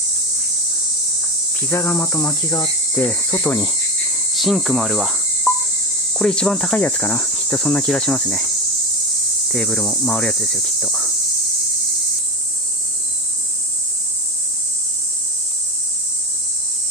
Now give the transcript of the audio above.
ピザ窯と薪があって、外にシンクもあるわ。これ一番高いやつかな。きっとそんな気がしますね。テーブルも回るやつですよ、きっと。